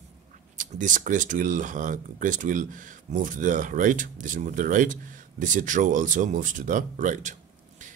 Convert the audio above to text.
This crest will move to the right, this will move to the right, this trough also moves to the right.